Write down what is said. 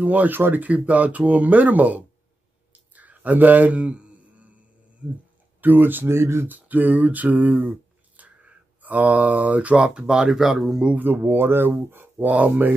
You want to try to keep that to a minimum. And then do what's needed to do to drop the body fat, remove the water while